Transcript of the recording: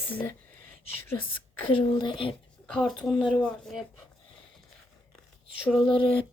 Size. Şurası kırıldı hep. Kartonları vardı hep. Şuraları hep.